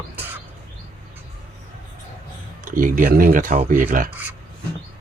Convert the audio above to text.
อีกเดือนหนึ่งก็เฒ่าไปอีกละ